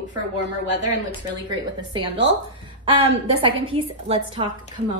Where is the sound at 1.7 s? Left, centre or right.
Centre.